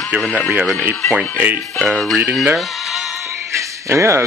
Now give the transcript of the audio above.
Given that we have an 8.8 reading there. And yeah,